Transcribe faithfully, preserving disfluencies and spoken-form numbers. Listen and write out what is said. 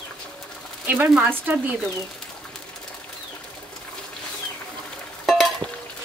এবার মাছটা দিয়ে দেবো।